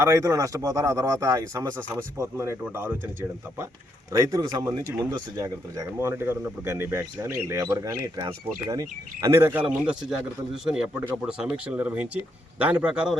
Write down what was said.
రైతులు నష్టపోతారు, ఆ తర్వాత ఈ సమస్య సమస్యపోతుంది అనేటువంటి ఆలోచన చేయడం తప్ప రైతులకు సంబంధించి ముందస్తు జాగ్రత్తలు జగన్మోహన్ రెడ్డి గారు ఉన్నప్పుడు గన్ని బ్యాగ్స్ కానీ, లేబర్ కానీ, ట్రాన్స్పోర్ట్ కానీ అన్ని రకాల ముందస్తు జాగ్రత్తలు తీసుకుని ఎప్పటికప్పుడు సమీక్షలు నిర్వహించి దాని ప్రకారం.